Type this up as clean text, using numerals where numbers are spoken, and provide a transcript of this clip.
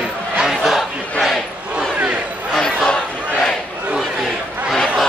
Hands off Ukraine, Putin. Hands off Ukraine, Putin. Hands off.